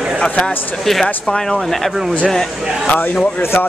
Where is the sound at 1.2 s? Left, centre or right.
Centre.